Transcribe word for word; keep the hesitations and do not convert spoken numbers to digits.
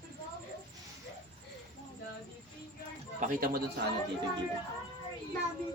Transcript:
Pakita mo dun sa ano dito, gilid.